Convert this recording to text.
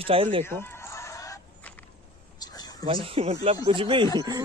Style देखो भाई, मतलब कुछ भी।